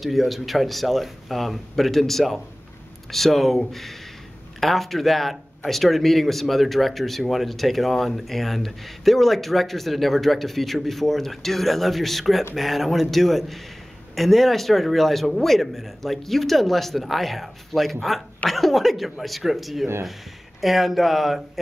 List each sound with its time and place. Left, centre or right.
0.0 s speech: centre